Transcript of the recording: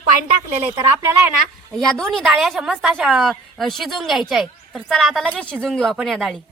पाणी टाकलेलं आहे. तर आपल्याला आहे ना या दोन्ही डाळी अशा मस्त अशा शिजून घ्यायच्या आहे. तर चला आता लगेच शिजून घेऊ आपण या डाळी.